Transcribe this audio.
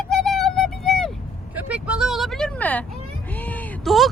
Olabilir. Köpek balığı olabilir mi? Evet. Doğu.